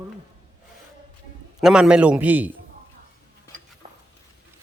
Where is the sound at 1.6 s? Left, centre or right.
Centre.